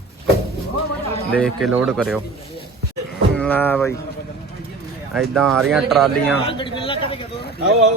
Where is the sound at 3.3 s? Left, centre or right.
Centre.